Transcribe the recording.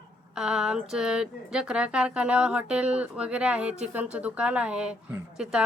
आमचं जकराया कारखान्यावर हॉटेल वगैरे आहे, चिकनचं दुकान आहे तिथं.